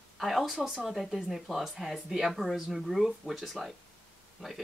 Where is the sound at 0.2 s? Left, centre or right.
Centre.